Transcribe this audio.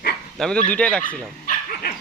আমি তো দুইটাই রাখছিলাম।